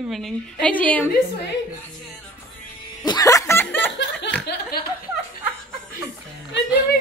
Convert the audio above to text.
Morning. Hi, Jim. This way. And then we